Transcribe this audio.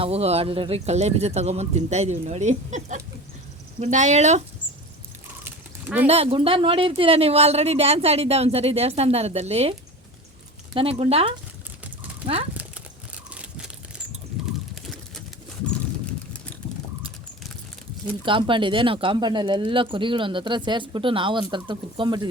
ನಾವು ಆಲ್ರೆಡಿ ಕಡಲೆ ಬೀಜ ತೊಗೊಂಬಂದು ತಿಂತಾ ಇದೀವಿ ನೋಡಿ. ಗುಂಡ ಹೇಳು. ಗುಂಡ ಗುಂಡ ನೋಡಿರ್ತೀರ ನೀವು, ಆಲ್ರೆಡಿ ಡ್ಯಾನ್ಸ್ ಆಡಿದ್ದ ಒಂದ್ಸರಿ ದೇವಸ್ಥಾನದಲ್ಲಿ ತಾನೇ ಗುಂಡ? ಹಾಂ, ಇಲ್ಲಿ ಕಾಂಪೌಂಡ್ ಇದೆ. ನಾವು ಕಾಂಪೌಂಡಲ್ಲೆಲ್ಲ ಕುರಿಗಳು ಒಂದು ಹತ್ರ ಸೇರಿಸ್ಬಿಟ್ಟು ನಾವು ಒಂದು ಹತ್ರ ಕುತ್ಕೊಂಡ್ಬಿಟ್ಟಿದ್ದೀವಿ.